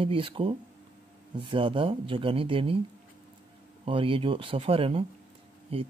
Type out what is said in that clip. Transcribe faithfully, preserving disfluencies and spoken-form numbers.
भी इसको ज़्यादा जगह नहीं देनी और ये जो सफ़र है ना, ये।